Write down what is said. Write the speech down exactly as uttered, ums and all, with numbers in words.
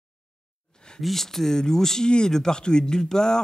Liszt, lui aussi, est de partout et de nulle part.